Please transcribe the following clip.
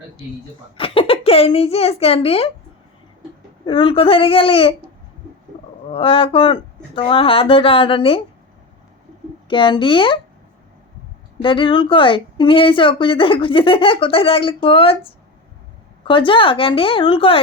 কে নিয়েছিস candy? Rule কোথায় রেখে গেলি? ও এখন তোমার হাত ধরে টানাটানি। Candy, daddy rule কই? নিয়ে এসো, খুঁজে দে, খুঁজে দে, কোথায় রাখলি? খোঁজ, খোঁজ। ক্যান্ডি, রুল কই?